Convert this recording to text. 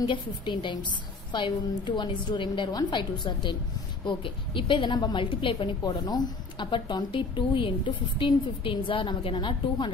இங்கே 15 times 5 2 1 is 2, remainder 1, 5 2 are 10. Okay, இப்போ இதை நம்ம மல்டிப்ளை பண்ணி போடணும். அப்போ 22 into 15 15 are நமக்கு என்னன்னா 200.